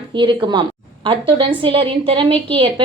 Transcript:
இருக்குமாம். அத்துடன் சிலரின் திறமைக்கு ஏற்ப.